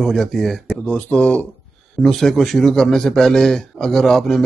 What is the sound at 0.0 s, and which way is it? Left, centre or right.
Speech, centre.